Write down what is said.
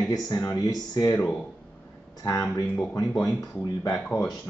اگه سناریوی 3 رو تمرین بکنیم، با این pullback ها آشنا.